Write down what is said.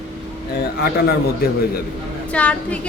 8 আনার মধ্যে হয়ে যাবে। 4 থেকে।